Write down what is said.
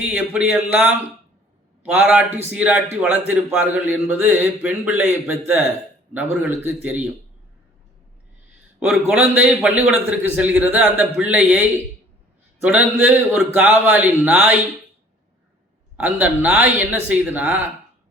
எப்படியெல்லாம் பாராட்டி சீராட்டி வளர்த்திருப்பார்கள் என்பது பெண் பிள்ளையை பெற்ற நபர்களுக்கு தெரியும். ஒரு குழந்தை பள்ளிக்கூடத்திற்கு செல்கிறது. அந்த பிள்ளையை தொடர்ந்து ஒரு காவாலி நாய், அந்த நாய் என்ன செய்யுதுன்னா,